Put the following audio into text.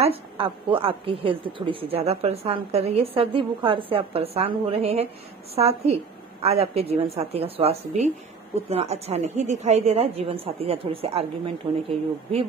आज आपको आपकी हेल्थ थोड़ी सी ज्यादा परेशान कर रही है, सर्दी बुखार से आप परेशान हो रहे हैं। साथ ही आज आपके जीवन साथी का स्वास्थ्य भी उतना अच्छा नहीं दिखाई दे रहा है। जीवन साथी का थोड़ी सी आर्ग्यूमेंट होने के योग भी।